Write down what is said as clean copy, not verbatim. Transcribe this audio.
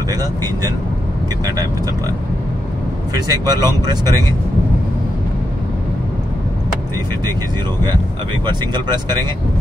देगा कि इंजन कितना टाइम पे चल रहा है। फिर से एक बार लॉन्ग प्रेस करेंगे तो ये फिर देखिए ज़ीरो हो गया। अब एक बार सिंगल प्रेस करेंगे।